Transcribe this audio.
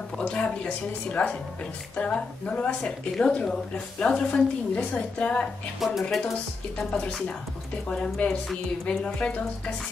Otras aplicaciones sí lo hacen, pero Strava no lo va a hacer. La otra fuente de ingreso de Strava es por los retos que están patrocinados. Ustedes podrán ver, si ven los retos, casi